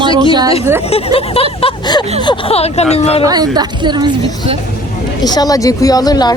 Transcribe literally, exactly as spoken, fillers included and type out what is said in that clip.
Girdi. Hakan İmaro. Ay, dertlerimiz bitti. İnşallah Ceku'yu alırlar.